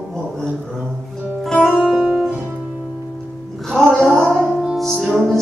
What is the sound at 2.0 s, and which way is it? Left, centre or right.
Music, centre.